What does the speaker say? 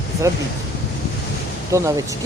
Зробіть. Хто новички.